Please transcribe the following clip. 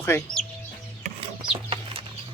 Okay.